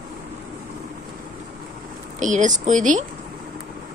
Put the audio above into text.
Erase করে দিই।